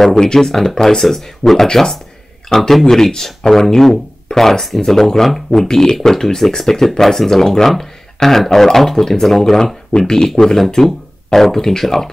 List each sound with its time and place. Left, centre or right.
0.1 s speech: centre
9.9 s speech: centre